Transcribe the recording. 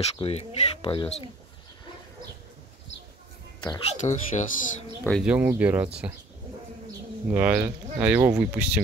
И повез. Так что сейчас пойдем убираться. Да, а его выпустим.